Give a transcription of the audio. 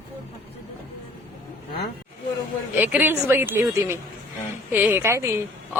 एक रील्स बघितली होती मी. हे काय ती?